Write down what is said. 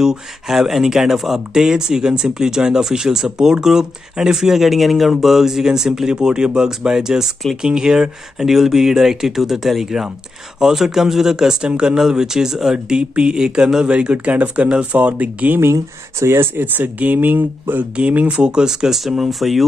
You have any kind of updates, you can simply join the official support group. And if you are getting any kind of bugs, you can simply report your bugs by just clicking here and you will be redirected to the Telegram. Also, it comes with a custom kernel, which is a DPA kernel, very good kind of kernel for the gaming. So yes, it's a gaming focused custom ROM for you.